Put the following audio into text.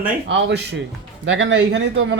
নাই? অবশ্যই, দেখেন না, এইখানেই তো মনে।